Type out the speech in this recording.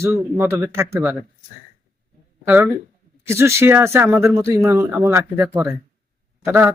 মতভেদ থাকতে পারে, কারণ কিছু শিয়া আছে আমাদের মতো ইমান আমল আকীদা করে, তারা।